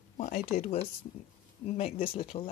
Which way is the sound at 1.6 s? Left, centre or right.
Left.